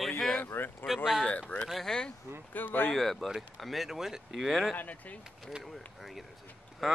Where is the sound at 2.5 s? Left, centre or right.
Left.